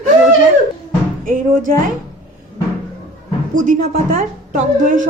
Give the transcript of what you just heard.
এই রোজায় পুদিনা পাতার টক দই।